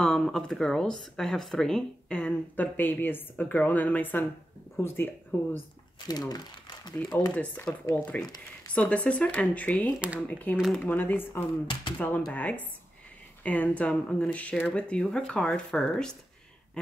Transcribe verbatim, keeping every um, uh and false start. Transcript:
Um, of the girls. I have three, and the baby is a girl, and then my son, who's the who's you know the oldest of all three. So this is her entry. Um, it came in one of these um, vellum bags, and um, I'm gonna share with you her card first.